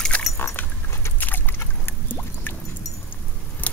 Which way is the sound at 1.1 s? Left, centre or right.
Left.